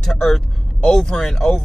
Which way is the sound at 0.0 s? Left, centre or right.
Centre.